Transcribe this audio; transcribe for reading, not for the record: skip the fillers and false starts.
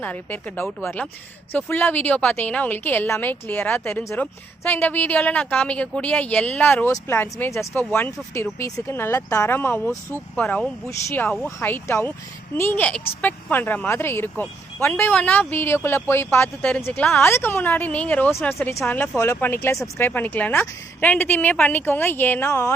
நிறைய பேருக்கு டவுட் வரலாம். ஸோ ஃபுல்லாக வீடியோ பார்த்தீங்கன்னா உங்களுக்கு எல்லாமே கிளியராக தெரிஞ்சிடும். ஸோ இந்த வீடியோவில் நான் காமிக்கக்கூடிய எல்லா ரோஸ் பிளான்ட்ஸுமே ஜஸ்ட் ஃபார் 150 ருபீஸுக்கு நல்ல தரமாகவும் சூப்பராகவும் புஷ்ஷியாகவும் ஹைட்டாகவும் நீங்கள் எக்ஸ்பெக்ட் பண்ணுற மாதிரி இருக்கும். ஒன் பை ஒன்னாக வீடியோக்குள்ளே போய் பார்த்து தெரிஞ்சுக்கலாம். அதுக்கு முன்னாடி நீங்கள் ரோஸ் நர்சரி சேனலை ஃபாலோ பண்ணிக்கல, சப்ஸ்கிரைப் பண்ணிக்கலன்னா ரெண்டுத்தையுமே பண்ணிக்கோங்க. ஏன்னா